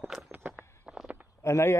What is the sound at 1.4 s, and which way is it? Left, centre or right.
Speech, left.